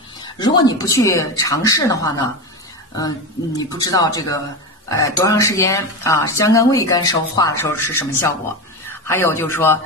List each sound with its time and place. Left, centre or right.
0.2 s speech: centre
3.5 s speech: centre